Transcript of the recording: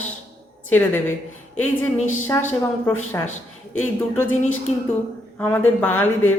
ছেড়ে দেবে। এই যে নিঃশ্বাস এবং প্রশ্বাস, এই দুটো জিনিস কিন্তু আমাদের বাঙালিদের।